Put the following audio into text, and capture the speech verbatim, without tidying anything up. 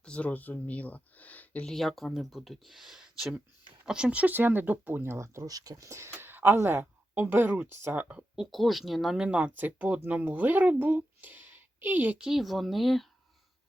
Зрозуміла. Или як вони будуть. Чим... В общем, щось я недопоняла трошки. Але оберуться у кожній номінації по одному виробу, і які вони.